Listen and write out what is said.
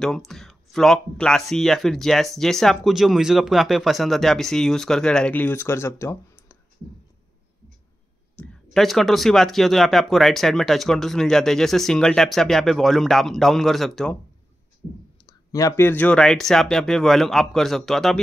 हो, flock, classy या फिर जैस, जैसे आपको जो म्यूजिक आपको यहाँ पे पसंद आता है आप इसे यूज़ करके डायरेक्टली यूज़ कर सकते हो। टच कंट्रोल्स की बात किया तो यहाँ पे आपको राइट साइड में टच कंट्रोल्स मिल जाते हैं। जैसे सिंगल टैप से आप यहाँ पे वॉल्यूम डाउन कर सकते हो, या फिर जो राइट से आप यहाँ पे वॉल्यूम अप कर सकते हो। तो आप।